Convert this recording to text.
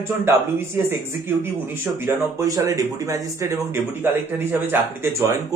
একজন WBCS executive 1992 সালে deputy magistrate এবং ডেপুটি কালেক্টর হিসাবে চাকরিতে জয়েন।